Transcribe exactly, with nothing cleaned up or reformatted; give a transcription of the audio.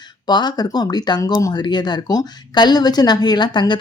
பார்க்கறக்கும் அப்படியே தங்கம் மாதிரியே தான் இருக்கும். கல் வச்ச நகையெல்லாம் தங்க.